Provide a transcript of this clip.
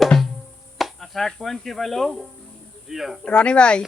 আচ্ছা, এক পয়েন্ট কে পাইলো? রনি ভাই।